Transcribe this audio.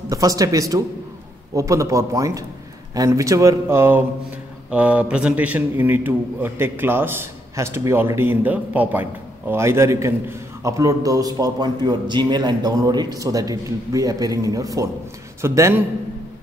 The first step is to open the PowerPoint, and whichever presentation you need to take class has to be already in the PowerPoint. Or either you can upload those PowerPoint to your Gmail and download it so that it will be appearing in your phone. So then